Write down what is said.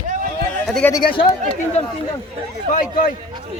এদিকে এদিকে এসো, এই তিনজন তিনজন, কই কই?